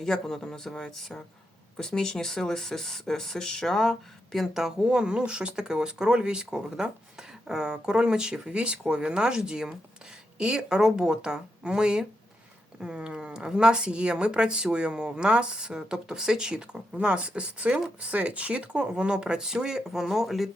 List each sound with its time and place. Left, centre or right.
0.0 s speech: centre
4.5 s speech: centre
18.0 s speech: right; by 20.5 s centre